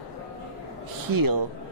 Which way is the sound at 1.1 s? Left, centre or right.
Right.